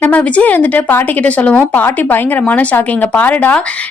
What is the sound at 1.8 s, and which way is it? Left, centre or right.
A woman's voice, left.